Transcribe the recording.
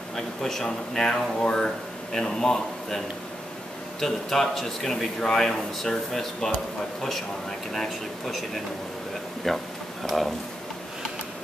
I can push on it now or in a month, and to the touch it's going to be dry on the surface, but if I push on it, I can actually push it in a little bit. Yeah.